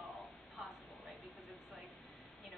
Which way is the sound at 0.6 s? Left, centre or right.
Centre.